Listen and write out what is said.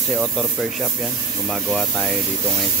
Auto Repair Shop yan. Gumagawa tayo dito ngayon.